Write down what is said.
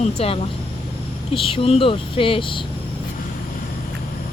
মন চায় আমার, কি সুন্দর ফ্রেশ।